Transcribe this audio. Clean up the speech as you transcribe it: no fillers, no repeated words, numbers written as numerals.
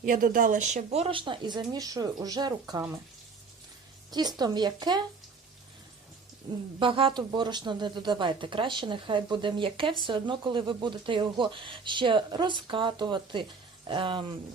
Я додала ще борошна і замішую уже руками. Тісто м'яке, багато борошна не додавайте, краще нехай буде м'яке, все одно, коли ви будете його ще розкатувати,